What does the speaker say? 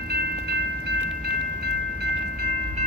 (no speech)